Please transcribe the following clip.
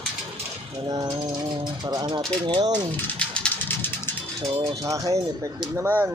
Yan ang paraan natin ngayon. So sa akin, effective naman.